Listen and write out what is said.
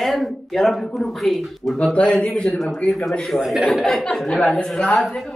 يا رب يكونوا بخير. والبطايه دي مش هتبقى بخير كمان شوية. سلمي على الناس يا سحر.